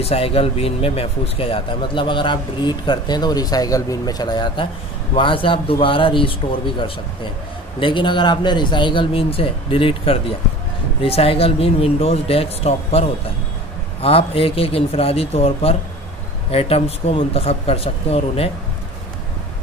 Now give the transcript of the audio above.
Recycle bin में महफूज किया जाता है। मतलब अगर आप डिलीट करते हैं तो वो रिसाइकल बिन में चला जाता है, वहाँ से आप दोबारा रिस्टोर भी कर सकते हैं। लेकिन अगर आपने रिसाइकल बिन से डिलीट कर दिया, recycle bin Windows desktop पर होता है। आप एक एक इनफरादी तौर पर आइटम्स को मुंतखब कर सकते हैं और उन्हें।